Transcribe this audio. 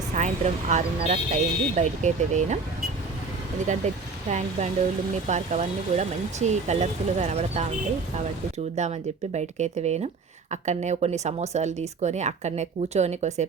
సాయంత్రం 6:30 అయింది. బయటకైతే వేయనం. ఎందుకంటే tank bund, Lumbini park అవన్నీ కూడా మంచి కలర్ఫుల్గా కనబడతా ఉంటాయి కాబట్టి చూద్దామని చెప్పి బయటకైతే వేయనం. అక్కడనే కొన్ని సమోసాలు తీసుకొని అక్కడనే కూర్చొని కొద్దిసేపు.